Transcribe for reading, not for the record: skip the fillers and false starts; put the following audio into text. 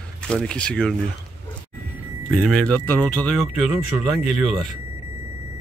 Şu an ikisi görünüyor. Benim evlatlar ortada yok diyordum. Şuradan geliyorlar.